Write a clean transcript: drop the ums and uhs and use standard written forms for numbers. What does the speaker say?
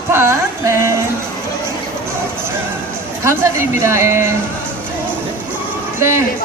판, 네. 감사드립니다. 예. 네.